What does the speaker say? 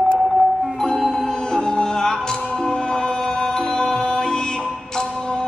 เมื่อเอ่ย